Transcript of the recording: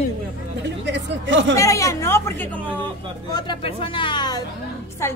Pero ya no, porque como otra persona salió.